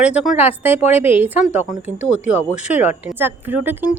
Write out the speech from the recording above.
যখন রাস্তায় পরে বেরিয়েছিলাম তখন কিন্তু অতি অবশ্যই রথ টেনে। যাক, ভিডিওটা কিন্তু।